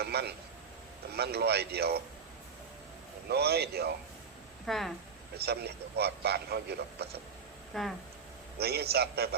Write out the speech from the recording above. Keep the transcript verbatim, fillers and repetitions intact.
ำมันน้ำมันร้อยเดียว น้อยเดียว ค่ะ ไปซ้ำนี่ก็ฮอดบ้านเฮาอยู่ดอกว่าซั่น ค่ะ ได้ยินชัดแต่